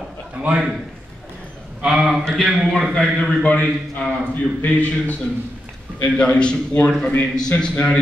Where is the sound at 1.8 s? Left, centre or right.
Centre.